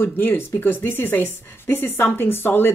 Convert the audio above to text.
Good news, because this is something solid.